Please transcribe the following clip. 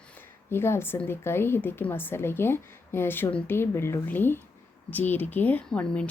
ಈಗ ಅಲಸಂದೆಕಾಯಿ, ಇದಕ್ಕೆ ಮಸಾಲೆಗೆ ಶುಂಠಿ, ಬೆಳ್ಳುಳ್ಳಿ, ಜೀರಿಗೆ, ಒಣಮೆಣ್ಸಿನ್ಕಾಯಿ.